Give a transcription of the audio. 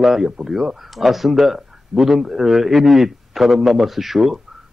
yapılıyor. Evet. Aslında bunun en iyi tanımlaması şu.